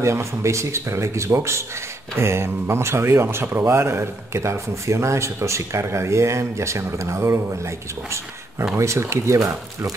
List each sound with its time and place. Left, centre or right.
0.0 s speech: right